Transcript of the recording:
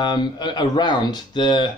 around the